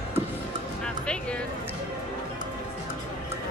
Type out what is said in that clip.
I figured.